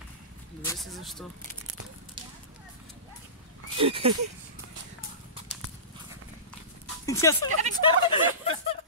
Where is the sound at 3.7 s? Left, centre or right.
Centre.